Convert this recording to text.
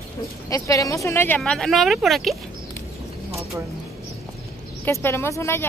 Esperemos una llamada. ¿No abre por aquí? No, pero no. Que esperemos una llamada.